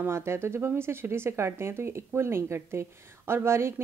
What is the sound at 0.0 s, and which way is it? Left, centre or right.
Speech, right.